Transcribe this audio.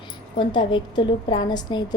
కొంత వ్యక్తులు, ప్రాణ స్నేహితులు.